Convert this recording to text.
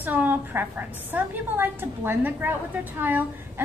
Personal preference. Some people like to blend the grout with their tile, and